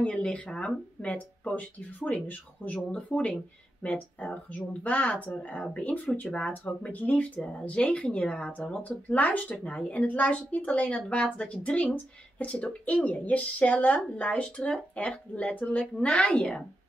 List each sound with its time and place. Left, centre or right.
0.0 s a woman's voice: left
1.0 s a woman's voice: left